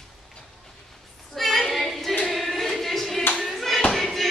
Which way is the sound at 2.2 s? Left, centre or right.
Centre.